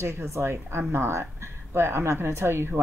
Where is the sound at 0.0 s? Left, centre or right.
Right.